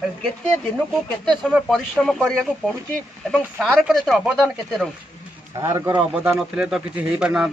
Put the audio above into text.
କେତେ ଦିନକୁ କେତେ ସମୟ ପରିଶ୍ରମ କରିବାକୁ ପଡ଼ୁଛି ଏବଂ ସାର୍ଙ୍କର ଏଥିରେ ଅବଦାନ କେତେ ରହୁଛି? ସାର୍ଙ୍କର ଅବଦାନ ନଥିଲେ ତ କିଛି ହେଇପାରିନଥାନ୍ତା।